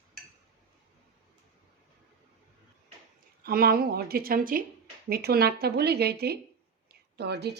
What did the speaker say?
આમાં હું અડધી ચમચી મીઠું નાખતા ભૂલી ગઈ હતી, તો અડધી.